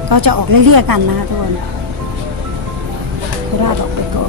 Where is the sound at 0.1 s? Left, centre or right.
Right.